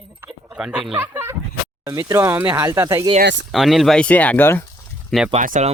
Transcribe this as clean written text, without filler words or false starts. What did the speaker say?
Continue. મિત્રો, અમે હાલતા થઈ ગયા. અનિલભાઈ છે આગળ ને પાછળ.